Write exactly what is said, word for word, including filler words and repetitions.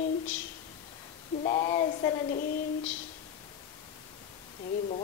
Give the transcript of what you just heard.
Inch, less than an inch, maybe more.